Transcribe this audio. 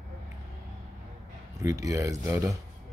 Read here is Dauda.